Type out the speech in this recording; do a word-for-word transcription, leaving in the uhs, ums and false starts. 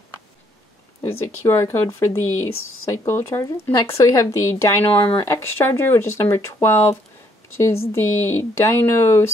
There's a Q R code for the cycle charger. Next we have the Dino Armor X Charger, which is number twelve, which is the Dino